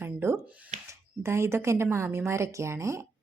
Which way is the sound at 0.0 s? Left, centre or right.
Right.